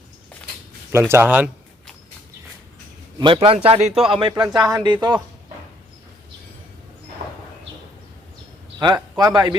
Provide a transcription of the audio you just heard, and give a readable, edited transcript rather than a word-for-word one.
Plantsahan. May plancha dito, ah, may plantsahan dito. Ah, kuha ba?